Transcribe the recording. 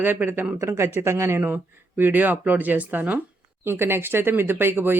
పెడితే మాత్రం ఖచ్చితంగా నేను వీడియో అప్లోడ్ చేస్తాను. ఇంకా నెక్స్ట్ అయితే మిద్దె పైకి పోయి.